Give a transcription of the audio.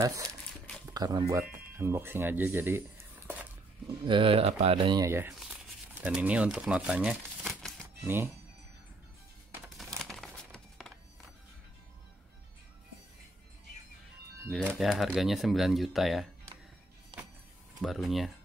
Karena buat unboxing aja, jadi apa adanya ya. Dan ini untuk notanya, ini dilihat ya, harganya 9 juta ya barunya.